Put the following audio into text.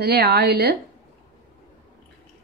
அதிலே ஆயிலு.